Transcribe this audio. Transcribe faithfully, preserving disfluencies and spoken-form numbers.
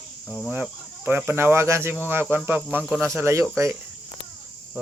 Oh, mga pa- panawagan si mga kuan pa mangko na sa layo kay.